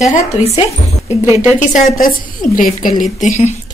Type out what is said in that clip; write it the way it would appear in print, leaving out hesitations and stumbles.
है तो इसे एक ग्रेटर की सहायता से ग्रेट कर लेते हैं।